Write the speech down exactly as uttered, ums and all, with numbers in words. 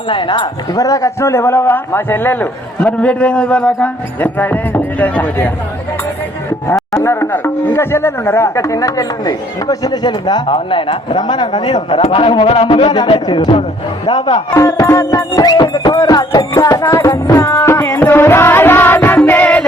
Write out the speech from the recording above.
నాయనా. ఇవ్వరిదాకా వచ్చిన వాళ్ళు ఎవరవ్వా? మా చెల్లెళ్ళు. మరి నువ్వు వేటి పోయినావు ఇవ్వదాకా? లేట్ అయింది కొద్దిగా. ఉన్నారు ఉన్నారు. ఇంకా చెల్లెలు ఉన్నారా? ఇంకా చిన్న చెల్లి ఉంది. ఇంకో చెల్లె చెల్లిందా? అవును నాయనా. రమ్మన్నా నేను? మనకు మొగడు అమ్మ దాబా.